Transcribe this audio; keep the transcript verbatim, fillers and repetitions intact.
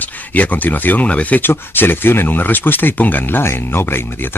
Y a continuación, una vez hecho, seleccionen una respuesta y pónganla en obra inmediatamente.